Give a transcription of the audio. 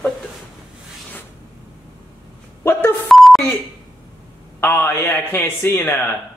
What the? What the f? Oh yeah, I can't see you now.